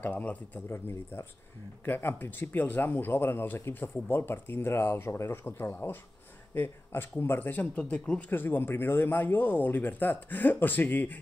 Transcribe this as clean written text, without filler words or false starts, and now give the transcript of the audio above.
Acabar amb les dictadures militars, que en principi els amos obren els equips de futbol per tindre els obreros controlados, es converteix en tot de clubs que es diuen Primero de Mayo o Libertad. O sigui,